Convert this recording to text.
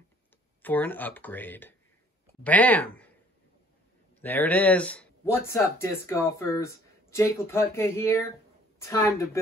For an upgrade. Bam! There it is. What's up, disc golfers? Jake Laputka here. Time to build.